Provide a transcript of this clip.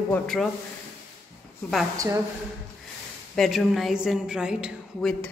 Wardrobe, bathtub, bedroom nice and bright with